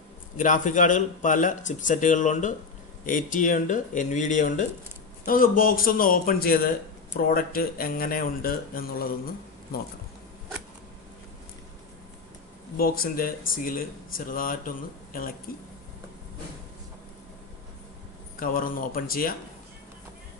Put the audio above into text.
Graphic കാർഡുകൾ പല ചിപ്സെറ്റുകളിലുണ്ട്, ATA ഉണ്ട്, NVIDIA ഉണ്ട്. നമുക്ക് ബോക്സ് ഒന്ന് ഓപ്പൺ ചെയ്ത് പ്രോഡക്റ്റ് എങ്ങനെയുണ്ട് എന്നുള്ളതൊന്ന് നോക്കാം. ബോക്സിന്റെ സീല് ചെറുതായിട്ടൊന്ന് ഇളക്കി കവറൊന്ന് ഓപ്പൺ ചെയ്യാം.